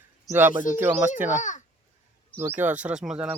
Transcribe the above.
જો આ બાજુ કેવા મસ્તીના, જો કેવા સરસ મજાના.